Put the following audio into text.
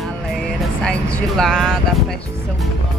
Galera, saímos de lá da festa de São João.